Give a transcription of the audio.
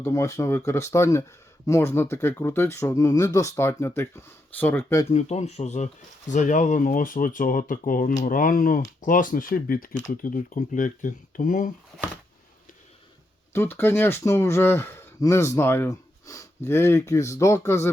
Домашнього використання можна таке крутити, що, ну, недостатньо тих 45 ньютон, що заявлено ось оцього такого. Ну, реально класно, ще й бітки тут ідуть в комплекті. Тому тут, звісно, вже не знаю. Є якісь докази.